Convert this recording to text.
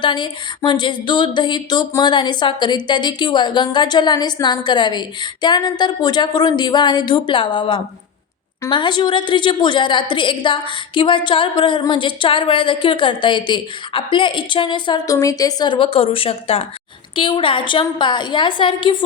आणि म्हणजेच दूध, दही, तूप, मध आणि साखर इत्यादी किंवा गंगाजलाने स्नान करावे. त्यानंतर पूजा करून दिवा आणि धूप लावावा. महाशिवरात्रीची पूजा रात्री एकदा किंवा 4 प्रहर म्हणजे 4 वेळा देखील करता येते. आपल्या इच्छेनुसार तुम्ही ते सर्व करू शकता. केवडा, चंपा यासारखी.